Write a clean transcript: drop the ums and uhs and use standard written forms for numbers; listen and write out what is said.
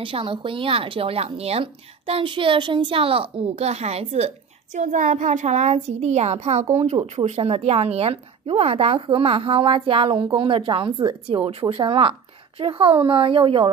上的婚姻啊，只有2年，但却生下了5个孩子。就在帕查拉吉蒂亚帕公主出生的第2年，尤瓦达和马哈瓦吉拉隆功的长子就出生了。之后呢，又有了。